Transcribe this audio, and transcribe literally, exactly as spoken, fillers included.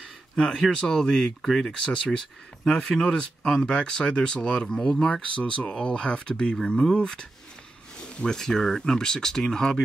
Now here's all the great accessories. Now if you notice on the back side there's a lot of mold marks. Those will all have to be removed with your number sixteen hobby.